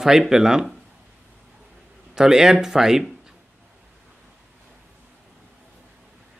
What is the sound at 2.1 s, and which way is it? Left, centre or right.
Speech, centre.